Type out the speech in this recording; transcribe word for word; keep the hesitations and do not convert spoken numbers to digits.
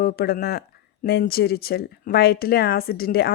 അനുഭവപ്പെടുന്ന നെഞ്ചെരിച്ചൽ, വയറ്റിലെ ആസിഡിൻ്റെ.